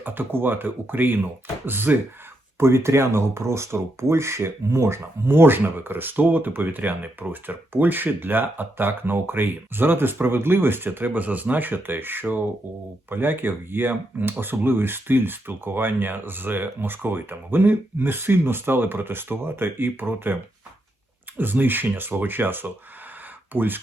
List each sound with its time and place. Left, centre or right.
0.0 s speech: right
2.6 s speech: right